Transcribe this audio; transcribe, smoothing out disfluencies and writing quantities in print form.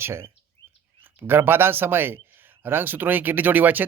છે. ગર્ભાધાન સમયે રંગસૂત્રોની કેટલી જોડી હોય છે?